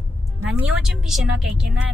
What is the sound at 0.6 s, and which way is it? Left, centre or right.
Speech, centre.